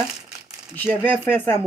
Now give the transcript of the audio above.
Je vais faire ça.